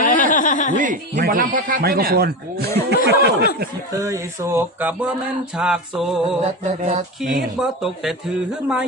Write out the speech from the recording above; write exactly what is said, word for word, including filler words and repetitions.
อุ้ยนี่หมอลำพระคัก ไมโครโฟน โอ้ เตยโศกกับบ่แม่นฉากโศกคิดบ่ตกแต่ถือไม้